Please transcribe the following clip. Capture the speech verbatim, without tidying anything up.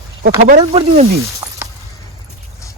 કોઈ ખબર જ પડતી નથી.